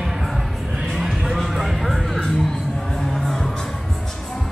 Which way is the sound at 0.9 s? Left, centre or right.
Centre.